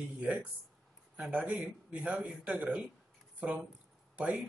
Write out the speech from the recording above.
dx, and again we have integral from pi